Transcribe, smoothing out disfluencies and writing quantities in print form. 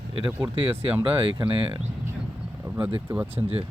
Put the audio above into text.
এটা করতেই আছি আমরা। এখানে আপনারা দেখতে পাচ্ছেন যে।